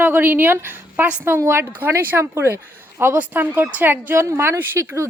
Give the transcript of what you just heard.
নগর union ৫ নং word ঘনশ্যামপুরে অবস্থান করছে একজন মানসিক রোগী।